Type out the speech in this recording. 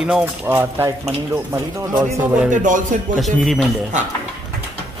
Merino type, merino Dolcet, Kashmiri Mendhe. हाँ।